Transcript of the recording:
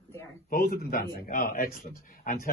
They are. Both of them dancing. Oh, excellent. And tell